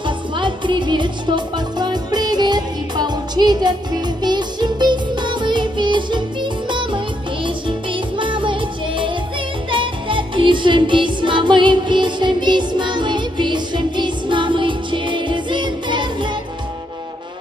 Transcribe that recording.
Послать привет, чтоб послать привет и получить ответ. Пишем письма мы, пишем письма мы, пишем письма мы через интернет. Пишем письма мы, пишем письма мы, пишем письма мы через интернет.